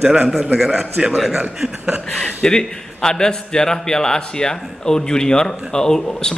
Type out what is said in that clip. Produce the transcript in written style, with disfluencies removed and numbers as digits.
Sejarah antar negara Asia barangkali. Jadi ada sejarah Piala Asia Junior.